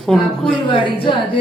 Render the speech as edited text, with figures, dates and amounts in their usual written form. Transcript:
ફૂલવાડી જો આ.